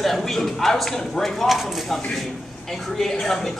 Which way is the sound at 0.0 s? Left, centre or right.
Centre.